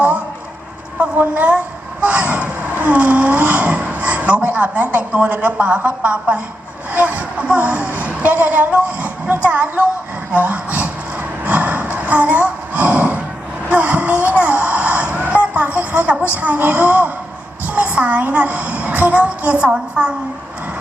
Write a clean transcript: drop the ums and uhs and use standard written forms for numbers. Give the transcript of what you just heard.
พระคุณเอ้ย หนูไปอาบน้ำแต่งตัวเดี๋ยวป๋าก็ตามไป เนี่ยโอ้โหเดี๋ยวเดี๋ยวเดี๋ยวลุงลุงจ๋าลุง เดี๋ยว ตายแล้วลุงคนนี้น่ะหน้าตาคล้ายๆกับผู้ชายในรูปที่ไม่สายน่ะเคยเล่าให้เกสรฟัง